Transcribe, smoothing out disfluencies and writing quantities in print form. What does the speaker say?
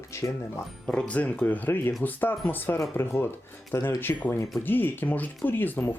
Чи нема. Родзинкою гри є густа атмосфера пригод та неочікувані події, які можуть по-різному.